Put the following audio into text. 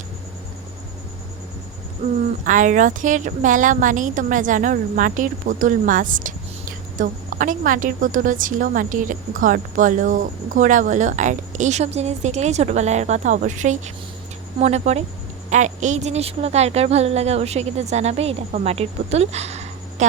আর রথের মেলা মানেই তোমরা জানো মাটির পুতুল মাস্ট। তো অনেক মাটির পুতুলও ছিল, মাটির ঘট বলো, ঘোড়া বলো, আর এইসব জিনিস দেখলেই ছোটোবেলার কথা অবশ্যই মনে পড়ে। আর এই জিনিসগুলো কার কার ভালো লাগে অবশ্যই কিন্তু জানাবে। এই দেখো মাটির পুতুল।